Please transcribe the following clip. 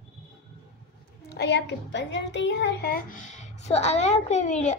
और ये आपकी पजल तैयार है। सो अगर आपको वीडियो।